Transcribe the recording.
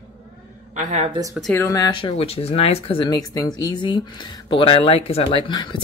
I have this potato masher, which is nice because it makes things easy. But what I like is I like my